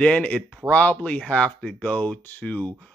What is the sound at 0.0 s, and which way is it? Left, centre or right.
Speech, left.